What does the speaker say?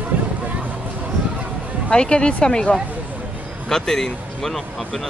Ahí qué dice, amigo. Catering, bueno, apenas.